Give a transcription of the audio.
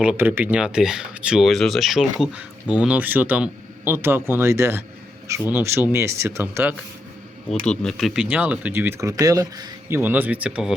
Було припідняти цю ось защолку, бо воно все там отак воно йде, що воно все вместе там, так? Отут ми припідняли, тоді відкрутили, і воно звідси повело.